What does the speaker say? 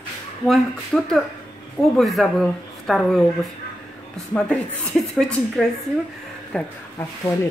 Ой, кто-то обувь забыл, вторую обувь. Посмотрите, здесь очень красиво. Так, а в туалет.